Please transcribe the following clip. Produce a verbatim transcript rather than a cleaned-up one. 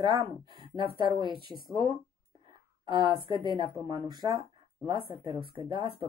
На второе число, а, скадена по мануша, ласа тероскедас.